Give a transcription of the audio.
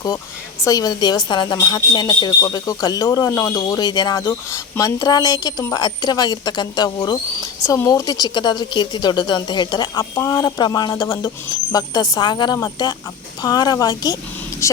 So ಈ ಒಂದು ದೇವಸ್ಥಾನದ ಮಹಾತ್ಮೆಯನ್ನು ತಿಳ್ಕೋಬೇಕು. ಕಲ್ಲೂರು ಅನ್ನೋ ಒಂದು ಊರು ಇದೆಯಲ್ಲ, ಅದು ಮಂತ್ರಾಲಯಕ್ಕೆ ತುಂಬ ಹತ್ತಿರವಾಗಿರ್ತಕ್ಕಂಥ ಊರು. ಸೊ ಮೂರ್ತಿ ಚಿಕ್ಕದಾದರೂ ಕೀರ್ತಿ ದೊಡ್ಡದು ಅಂತ ಹೇಳ್ತಾರೆ. ಅಪಾರ ಪ್ರಮಾಣದ ಒಂದು ಭಕ್ತ ಸಾಗರ ಮತ್ತು ಅಪಾರವಾಗಿ.